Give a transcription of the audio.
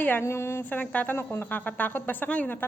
Ayan, yung sa nagtatanong kung nakakatakot, basta ngayon.